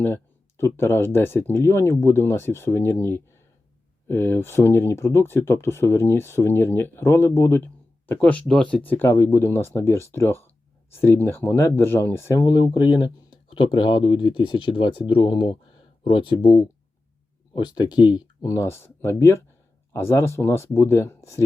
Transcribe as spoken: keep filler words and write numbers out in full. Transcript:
Тут тираж десять мільйонів, буде у нас і в сувенірній, в сувенірній продукції, тобто сувенірні, сувенірні роли будуть. Також досить цікавий буде у нас набір з трьох срібних монет, державні символи України. Хто пригадує, у дві тисячі двадцять другому році був ось такий у нас набір, а зараз у нас буде срібний.